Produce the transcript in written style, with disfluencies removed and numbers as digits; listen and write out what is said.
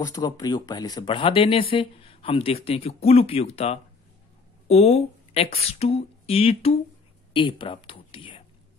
वस्तु का प्रयोग पहले से बढ़ा देने से हम देखते हैं कि कुल उपयोगिता O X2 E2 A प्राप्त होती है।